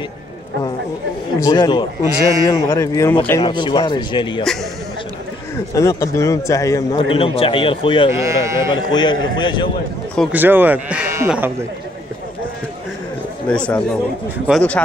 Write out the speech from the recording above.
والجاليه المغربية المقيمه بالخارج. الجالية خويا. أنا نقدم لهم التحية من نقدم لهم التحية لخويا دابا، لخويا جواد. خوك جواد، الله يحفظك، الله يسهل الله. وهذوك.